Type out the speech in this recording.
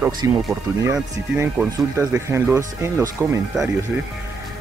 Próxima oportunidad. Si tienen consultas, déjenlos en los comentarios, ¿eh?